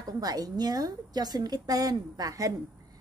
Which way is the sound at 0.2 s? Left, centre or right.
Right.